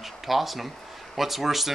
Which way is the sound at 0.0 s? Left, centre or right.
Centre.